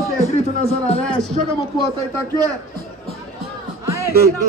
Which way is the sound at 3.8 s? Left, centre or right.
Centre.